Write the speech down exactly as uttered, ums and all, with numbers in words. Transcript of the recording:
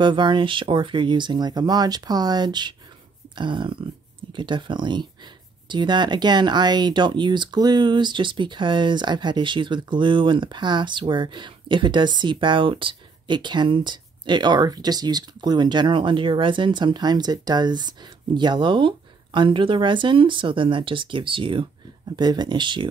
Of varnish, or if you're using like a Mod Podge, um, you could definitely do that. Again, I don't use glues just because I've had issues with glue in the past where if it does seep out, it can, it, or if you just use glue in general under your resin, sometimes it does yellow under the resin. So then that just gives you a bit of an issue.